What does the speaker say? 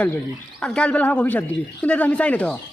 গাল পারবি, আর গাল বেলা আমাকে অভিশাপ দিবি, কিন্তু এটা আমি চাই না তো।